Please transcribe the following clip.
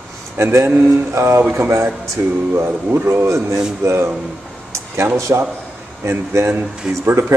And then we come back to the burro, and then the candle shop, and then these bird of